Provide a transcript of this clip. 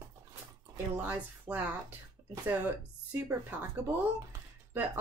It lies flat, and so super packable, but